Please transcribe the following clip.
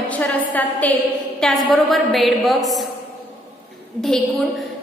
मच्छर असतात ते, त्याचबरोबर बेडबग्स, ढेकूण.